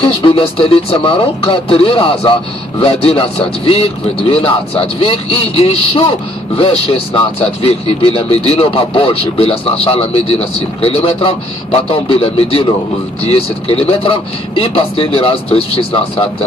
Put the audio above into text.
Была столица Марокко три раза, в 11 век, в 12 век и еще в 16 век. И была Медину побольше, была сначала Медина 7 километров, потом была Медину в 10 километров и последний раз, то есть в 16.